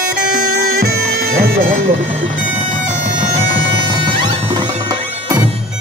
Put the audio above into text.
الله الله.